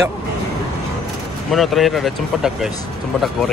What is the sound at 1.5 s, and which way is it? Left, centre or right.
Speech, centre.